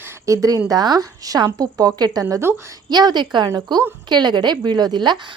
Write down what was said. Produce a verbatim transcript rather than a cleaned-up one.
ಇದರಿಂದ shampoo packet ಅನ್ನೋದು ಯಾವುದೇ ಕಾರಣಕ್ಕೂ ಕೆಳಗಡೆ ಬೀಳೋದಿಲ್ಲ.